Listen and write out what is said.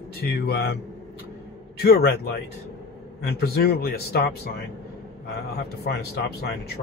To a red light and presumably a stop sign. I'll have to find a stop sign and try.